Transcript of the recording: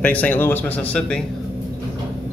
Bay St. Louis, Mississippi.